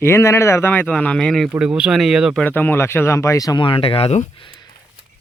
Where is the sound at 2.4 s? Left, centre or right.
Left.